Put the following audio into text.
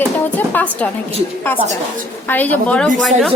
এটা হচ্ছে পাঁচটা নাকি? জি, পাঁচটা। পাঁচটা আছে। আর এই যে বড় ওয়ার্ডরোব।